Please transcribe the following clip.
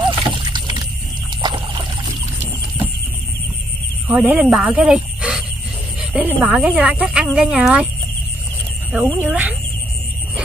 Thôi để lên bờ cái đi. Để lên bờ cái cho chắc ăn cả nhà ơi. Rồi uống dữ lắm.